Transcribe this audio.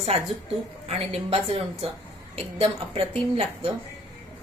साजूक तूप आणि लिंबाचं लोणचं एकदम अप्रतिम लागतं.